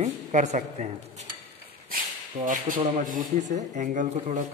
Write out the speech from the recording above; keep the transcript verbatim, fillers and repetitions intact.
कर सकते हैं। तो आपको थोड़ा मजबूती से एंगल को थोड़ा।